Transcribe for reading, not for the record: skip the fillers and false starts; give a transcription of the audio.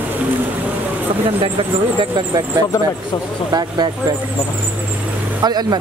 सबैजना back back जाऊ है, back back back back back back back back बाबा। अलि अलि।